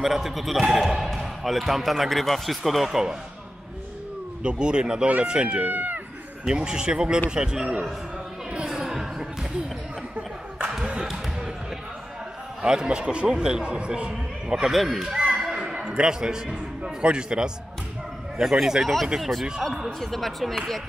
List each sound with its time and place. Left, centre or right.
0.0 s speech: centre
4.4 s a man's voice: centre
5.7 s speech: right
6.4 s speech: centre
8.6 s a sound: centre
10.6 s a sound: centre
12.6 s a man's voice: centre
14.7 s speech: centre